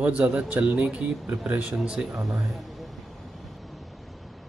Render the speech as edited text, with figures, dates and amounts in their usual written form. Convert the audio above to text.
बहुत ज़्यादा चलने की प्रिपरेशन से आना है।